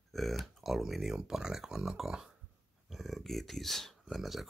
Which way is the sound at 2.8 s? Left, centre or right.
Centre.